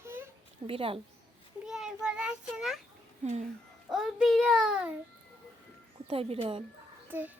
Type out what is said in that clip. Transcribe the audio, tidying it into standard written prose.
বিড়াল। বিড়াল বলা আছে না? হুম। ও বিড়াল। কোথায় বিড়াল?